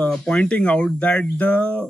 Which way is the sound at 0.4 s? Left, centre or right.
Centre.